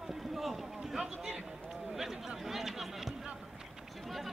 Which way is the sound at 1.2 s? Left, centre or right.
Centre.